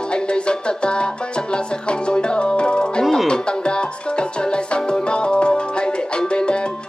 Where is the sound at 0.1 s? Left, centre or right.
Left.